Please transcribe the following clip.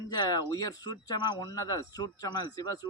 உயர் சூட்சம உன்னத சூட்சம சிவ.